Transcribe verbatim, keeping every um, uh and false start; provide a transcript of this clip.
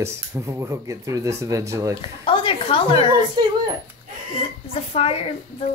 We'll get through this eventually. Oh, they're colored. It won't stay lit. The, the fire, the.